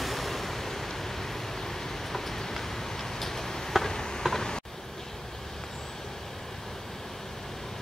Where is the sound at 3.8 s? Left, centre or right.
Left.